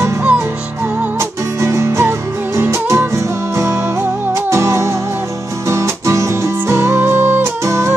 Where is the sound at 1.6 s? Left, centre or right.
Right.